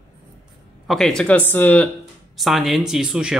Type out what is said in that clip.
OK，这个是三年级数学。